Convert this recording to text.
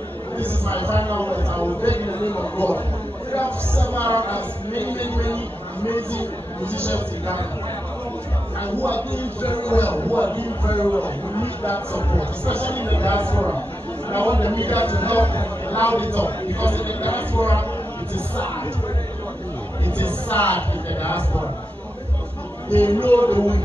This is my final words. I will beg in the name of God. We have several, as many, many, many amazing musicians in Ghana, and who are doing very well, who are doing very well. We need that support, especially in the diaspora. And I want the media to help loud it up, because in the diaspora, it is sad. It is sad in the diaspora. They know they will.